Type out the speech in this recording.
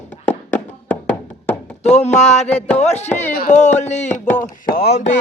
তোমার দোষী বলিব সবই।